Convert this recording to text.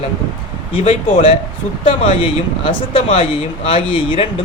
விளங்கும். இவை போல சுத்த மாயையும் அசுத்த மாயையும் ஆகிய இரண்டும்.